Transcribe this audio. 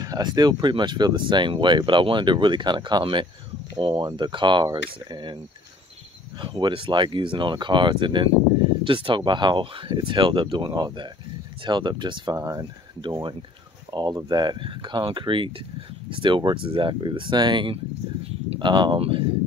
I still pretty much feel the same way, but I wanted to really kind of comment on the cars and what it's like using on the cars, and then just talk about how it's held up doing all that. It's held up just fine doing all of that concrete. Still works exactly the same.